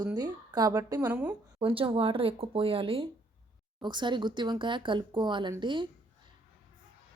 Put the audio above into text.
కాబట్టి మనము కొంచెం వాటర్ ఎక్కువ పోయాలి. ఒకసారి గుత్తి వంకాయ కలుపుకోవాలండి.